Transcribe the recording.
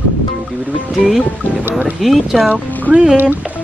Widih, widih, widih, ini berwarna hijau, green.